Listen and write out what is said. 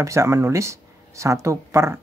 Bisa menulis 1 per